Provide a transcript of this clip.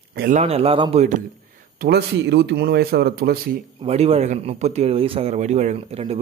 எல்லாம் நல்லா தான் போயிட்டுருக்கு. துளசி 23 வயசாகிற துளசி, வடிவழகன் 37 வயசாகிற வடிவழகன், ரெண்டு.